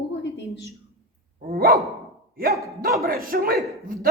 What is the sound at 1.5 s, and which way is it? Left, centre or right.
Speech, right.